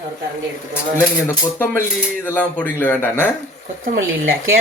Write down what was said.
ஒரு கரண்டி எடுத்துக்கோமா. இல்லை, நீங்கள் இந்த கொத்தமல்லி இதெல்லாம் போடுவீங்களே, வேண்டாண்ணே? கொத்தமல்லி இல்லை.